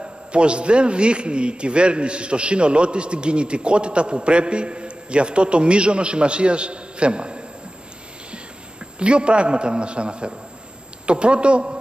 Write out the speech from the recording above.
Πως δεν δείχνει η κυβέρνηση στο σύνολό της την κινητικότητα που πρέπει για αυτό το μείζονο σημασίας θέμα. Δύο πράγματα να σας αναφέρω. Το πρώτο.